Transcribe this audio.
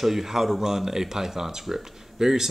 Show you how to run a Python script. Very